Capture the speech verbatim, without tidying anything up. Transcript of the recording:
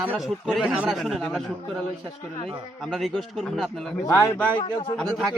আমরা শুট করি, আমরা শুনেন, আমরা শুট করে লই, শেষ করে লই, আমরা রিকোয়েস্ট করবো না আপনারা। ভাই ভাই কেউ ছবি আপনি থাকেন।